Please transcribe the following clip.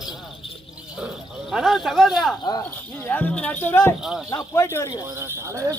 ஆனால் சகோதரா, நீ யாகத்தை நடத்துகிறாய், நான் போயிட்டு வருகிறேன்.